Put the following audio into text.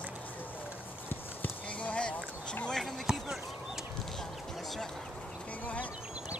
Okay, go ahead. Shoot away from the keeper. That's right. Okay, go ahead.